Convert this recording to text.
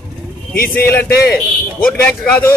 బీసీలంటే vote bank కాదు.